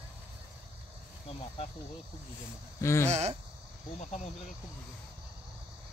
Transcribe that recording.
মাথা সৰু হৈ খুব যুঁজে মহে। সৰু মাথা মহবিলাকে খুব যুঁজে।